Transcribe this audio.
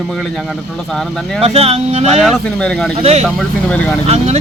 സിനിമകളിൽ ഞാൻ കണ്ടിട്ടുള്ള സാധനം തന്നെയാണ് പക്ഷെ അങ്ങനെ മലയാള സിനിമയിലും കാണിക്കുന്നത്, തമിഴ് സിനിമയിൽ കാണിക്കുന്നത്. അങ്ങനെ.